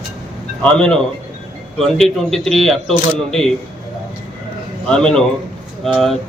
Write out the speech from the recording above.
ఆమెను 2023 అక్టోబర్ నుండి ఆమెను.